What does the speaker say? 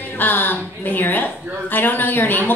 Mahira, I don't know your name.